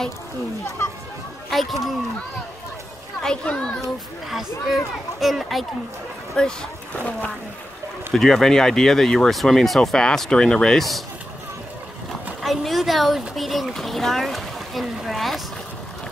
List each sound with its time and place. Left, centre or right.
1.5 s speech: centre
3.2 s a child's voice: centre
4.3 s speech: centre
6.4 s speech: centre
8.1 s speech: centre
12.4 s speech: centre